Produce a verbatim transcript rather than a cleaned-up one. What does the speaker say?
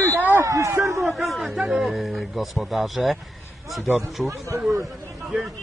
Gospodarze. Sidorczuk.